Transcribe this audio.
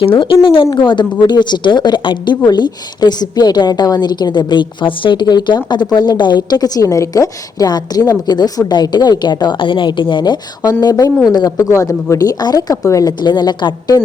ഇന്ന് ഞാൻ ഗോതമ്പ് പൊടി വെച്ചിട്ട് ഒരു അടിപൊളി റെസിപ്പി ആയിട്ടാണ് കേട്ടോ വന്നിരിക്കുന്നത്. ബ്രേക്ക്ഫാസ്റ്റ് ആയിട്ട് കഴിക്കാം, അതുപോലെ തന്നെ ഡയറ്റൊക്കെ ചെയ്യുന്നവർക്ക് രാത്രി നമുക്കിത് ഫുഡായിട്ട് കഴിക്കാം കേട്ടോ. അതിനായിട്ട് ഞാൻ 1/3 കപ്പ് ഗോതമ്പ് പൊടി അര കപ്പ് വെള്ളത്തിൽ നല്ല കട്ട.